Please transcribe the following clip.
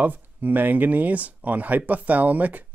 Of manganese on hypothalamic